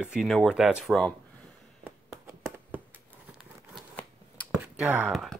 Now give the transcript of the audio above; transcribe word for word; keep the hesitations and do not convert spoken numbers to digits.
If you know where that's from. God.